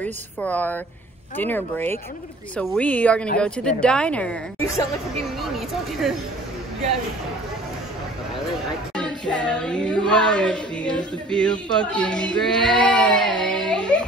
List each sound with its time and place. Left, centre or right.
0.0 s music: centre
8.9 s music: centre